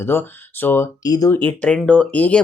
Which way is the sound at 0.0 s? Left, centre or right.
Left.